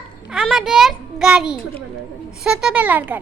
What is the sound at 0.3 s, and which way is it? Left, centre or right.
A child's voice, centre.